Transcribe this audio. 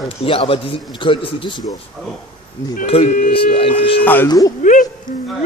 Ja, aber Köln ist nicht Düsseldorf. Nee, Köln ist eigentlich. Hallo?